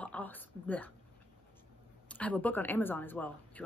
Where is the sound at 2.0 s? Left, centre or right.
Centre.